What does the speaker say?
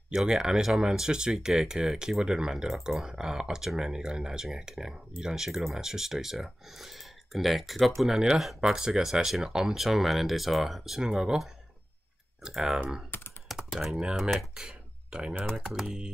여기 안에서만 쓸 수 있게 그 키워드를 만들었고 어쩌면 이걸 나중에 그냥 이런 식으로만 쓸 수도 있어요. 근데 그것뿐 아니라 박스가 사실은 엄청 많은 데서 쓰는 거고 dynamically.